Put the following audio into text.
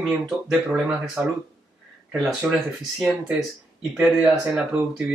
De problemas de salud, relaciones deficientes y pérdidas en la productividad.